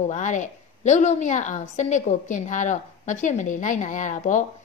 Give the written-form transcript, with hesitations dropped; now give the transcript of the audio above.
ပါတဲ့။လုပ်လို့မရအောင်စနစ်ကိုပြင်ထားတော့မဖြစ်မနေလိုက်နာရတာပေါ့။